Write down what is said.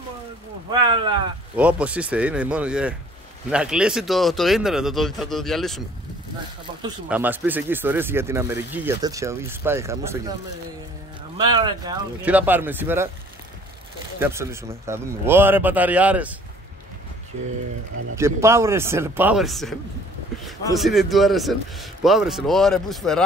Κουφάλα. Όπως είστε, είναι μόνο για να κλείσει το ίντερνετ, θα το διαλύσουμε. Ναι, από αυτούς είμαστε. Θα μας πεις εκεί ιστορίες για την Αμερική, για τέτοια, έχεις πάει, χαμός θα γίνει. Αμέρικα, οκ. Τι θα πάρουμε σήμερα; Τι θα ψωνίσουμε, θα δούμε. Ωρε, μπαταριάρες. Και PowerCell, PowerCell. Πώς είναι η Duracell; PowerCell, ωρε, πού σφαιρά.